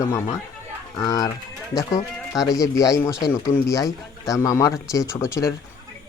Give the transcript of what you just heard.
মামা। আর দেখো তার এই যে বিয়াই মশাই, নতুন বিয়াই, তার মামার যে ছোটো ছেলের।